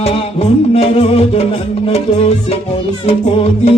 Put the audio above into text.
ఉన్న రోజు నన్ను చూసి మురిసిపోతి.